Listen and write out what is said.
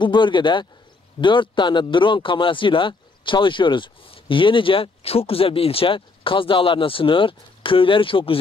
Bu bölgede 4 tane drone kamerasıyla çalışıyoruz. Yenice çok güzel bir ilçe. Kaz Dağları'na sınır. Köyleri çok güzel.